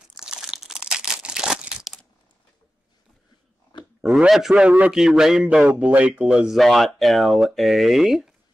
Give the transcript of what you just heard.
Retro Rookie Rainbow Blake Lizotte LA.